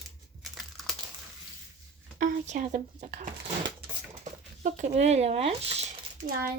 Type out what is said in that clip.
Aa, kağıdı burada kaldı. Bakın böyle var. Yani.